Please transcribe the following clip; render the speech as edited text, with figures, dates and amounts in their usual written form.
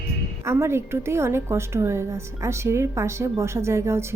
আমার একটুতেই অনেক কষ্ট হয়ে গেছে। আর সিঁড়ির পাশে বসা জায়গাও ছিল।